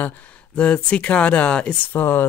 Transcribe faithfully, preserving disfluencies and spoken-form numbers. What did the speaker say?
The cicada is for.